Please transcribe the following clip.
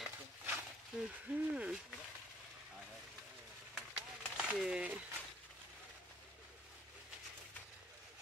Sí.